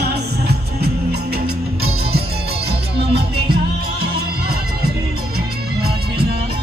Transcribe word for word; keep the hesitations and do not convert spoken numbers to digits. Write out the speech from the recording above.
ಮಮತೆಯ. ಭಾಗ್ಯದ.